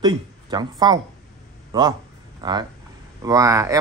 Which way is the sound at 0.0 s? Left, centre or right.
Centre.